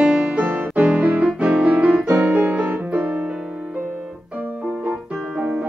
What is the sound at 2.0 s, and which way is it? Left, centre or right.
Piano, right.